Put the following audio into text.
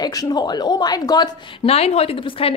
Action Haul. Oh mein Gott! Nein, heute gibt es keinen